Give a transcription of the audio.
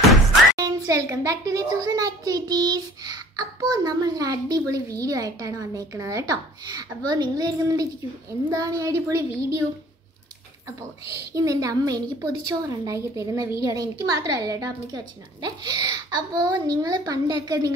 Friends, welcome back to the Susan activities. അപ്പോൾ നമ്മളൊരു അടിപൊളി വീഡിയോ ആയിട്ടാണ് വന്നേക്കുന്നത് കേട്ടോ. അപ്പോൾ നിങ്ങൾ കേൾക്കുന്നുണ്ടിരിക്കും എന്താണ് ഈ അടിപൊളി വീഡിയോ. അപ്പോൾ ഇന്ന് എന്റെ അമ്മ എനിക്ക് പൊതിച്ചോറുണ്ടാക്കി തരുന്ന വീഡിയോ ആണ്. എനിക്ക് മാത്രമല്ല കേട്ടോ, അമ്മയ്ക്കും അച്ഛനുണ്ട്. അപ്പോൾ നിങ്ങൾ പണ്ടൊക്കെ നിങ്ങൾ